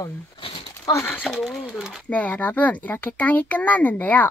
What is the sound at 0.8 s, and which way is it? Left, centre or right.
Speech, left.